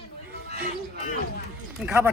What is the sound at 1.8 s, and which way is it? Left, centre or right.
Speech, centre.